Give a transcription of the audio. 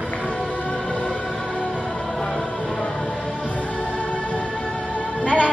来来。